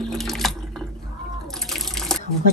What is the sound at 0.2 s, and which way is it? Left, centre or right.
Water, centre.